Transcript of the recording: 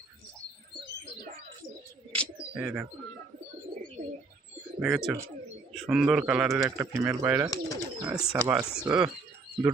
এই দেখো, দেখেছো সুন্দর কালারের একটা ফিমেল পায়রা। সাবাস ও।